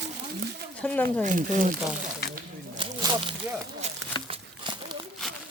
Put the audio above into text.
천남성이 그러니까.